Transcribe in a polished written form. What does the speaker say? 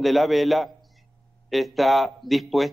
De la vela está dispuesta.